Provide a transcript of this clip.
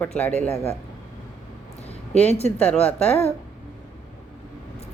చిటపట్లాడేలాగా వేయించిన తర్వాత.